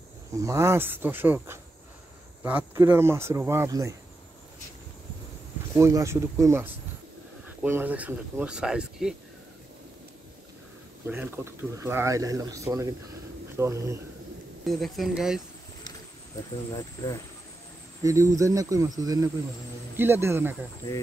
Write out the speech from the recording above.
মাছ দর্শক, রাত করে আর মাছের অভাব নাই। কই মাছ, শুধু কই মাছ, কই মাছ দেখছেন? কই মাছ সাইজ কি দেখেন কত দূর। লাই লাইলাম অনেক। দেখছেন গাইস, দেখেন রাত করে। এটি উজান না কই মাছ, উজান না কই মাছ, কিলা দেখা যায় না।